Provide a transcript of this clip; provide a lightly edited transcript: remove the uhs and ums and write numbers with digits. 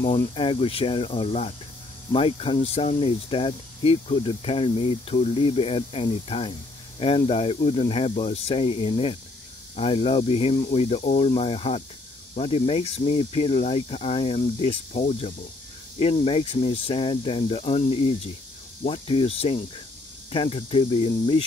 On eggshell a lot. My concern is that he could tell me to leave at any time, and I wouldn't have a say in it. I love him with all my heart, but it makes me feel like I am disposable. It makes me sad and uneasy. What do you think? Tentative in mission.